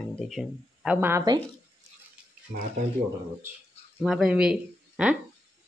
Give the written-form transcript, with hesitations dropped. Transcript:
ଦେଇଛନ୍ତି। ଆଉ ମା ପାଇଁ? ମା ପାଇଁ ବି ଅର୍ଡ଼ର କରିଛି। ମା ପାଇଁ ବି? ଆଁ।